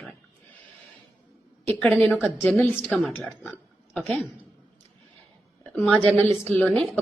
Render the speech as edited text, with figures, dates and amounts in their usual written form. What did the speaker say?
ఇక్కడ నేను ఒక జర్నలిస్ట్ గా మాట్లాడుతున్నాను. ఓకే, మా జర్నలిస్టుల్లోనే.